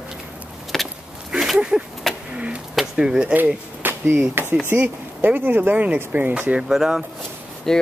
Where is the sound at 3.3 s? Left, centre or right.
Right.